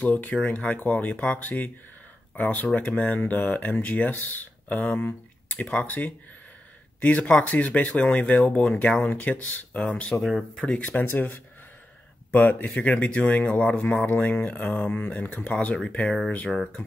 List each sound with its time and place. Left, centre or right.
0.0 s speech: left